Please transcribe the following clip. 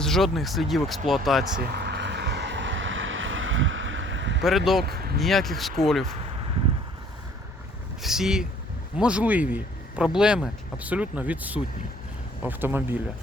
Жодних слідів експлуатації. Передок, ніяких сколів. Всі можливі проблеми абсолютно відсутні в автомобіля.